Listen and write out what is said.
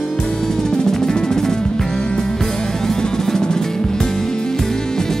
(no speech)